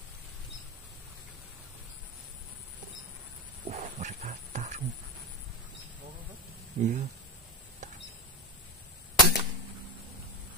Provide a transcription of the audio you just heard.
Mereka tarung. Iya.